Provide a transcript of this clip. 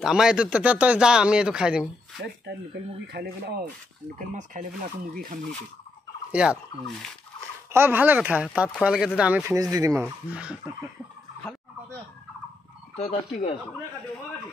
আমাৰ এইটো তেতিয়া তই যা, আমি এইটো খাই দিম। এই তাত লোকেল মুৰ্গী খাই লৈ পেলাই, লোকেল মাছ খাই লৈ পেলাই আকৌ মুৰ্গী খাম বুলি কৈছে। ইয়াত হয়, ভালে কথা। তাত খোৱালৈকে তেতিয়া আমি ফিনিছ দি দিম আৰু। তই তাত কি কৰি আছ?